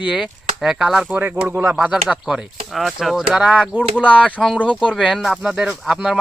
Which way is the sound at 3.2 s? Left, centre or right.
Centre.